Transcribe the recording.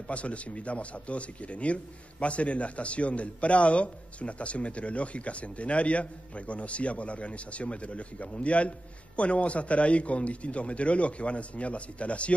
Paso los invitamos a todos si quieren ir. Va a ser en la estación del Prado, es una estación meteorológica centenaria, reconocida por la Organización Meteorológica Mundial. Bueno, vamos a estar ahí con distintos meteorólogos que van a enseñar las instalaciones.